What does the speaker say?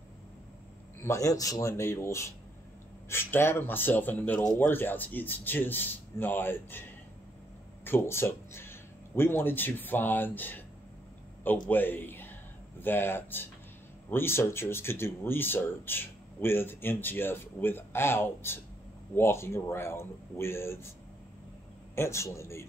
My insulin needles, stabbing myself in the middle of workouts. It's just not cool. So we wanted to find a way that researchers could do research with MGF without walking around with insulin needles.